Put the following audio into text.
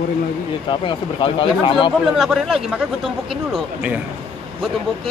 Lagi. Iya, capek nggak sih berkali-kali sama. Ya kan gue belum laporin lagi, makanya gue tumpukin dulu. Iya. Gue tumpukin.